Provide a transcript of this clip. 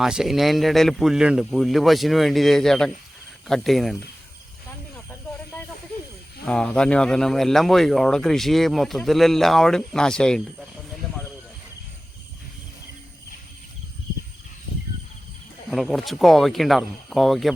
ഇനി അതിന്റെ ഇടയിൽ പുല്ലുണ്ട്. പുല്ല് പശുവിന് വേണ്ടി ചേട്ടൻ കട്ട് ചെയ്യുന്നുണ്ട്. ആ തണ്ണിമത്തനും എല്ലാം പോയി. അവിടെ കൃഷി മൊത്തത്തിലെല്ലാം അവിടെ നാശമായിട്ടുണ്ട്. അവിടെ കുറച്ച് കോവയ്ക്ക ഉണ്ടായിരുന്നു. കോവയ്ക്ക.